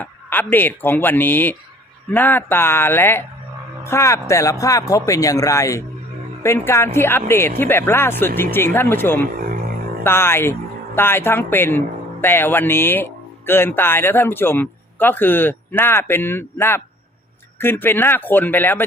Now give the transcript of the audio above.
อัปเดตของวันนี้ หน้าตาและภาพแต่ละภาพเขาเป็นอย่างไร เป็นการที่อัปเดตที่แบบล่าสุดจริง ๆ ท่านผู้ชม ตายตายทั้งเป็น แต่วันนี้เกินตายแล้วท่านผู้ชม ก็คือหน้าเป็นหน้า ขึ้นเป็นหน้าคนไปแล้วไม่